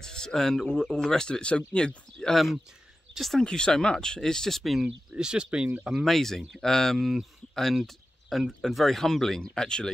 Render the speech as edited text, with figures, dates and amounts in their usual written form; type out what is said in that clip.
And all the rest of it. So, you know, just thank you so much. It's just been amazing, and very humbling, actually.